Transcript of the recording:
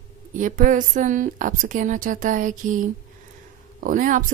ये पर्सन आपसे कहना चाहता है कि उन्हें आपसे।